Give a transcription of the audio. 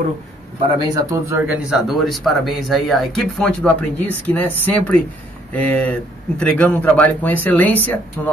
Parabéns a todos os organizadores, parabéns aí à equipe Fonte do Aprendiz, que, né, sempre entregando um trabalho com excelência no